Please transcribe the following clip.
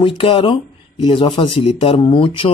Muy caro y les va a facilitar mucho.